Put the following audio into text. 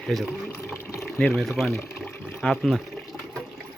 ह्याच्यात निर्म्याचं पाणी आतनं.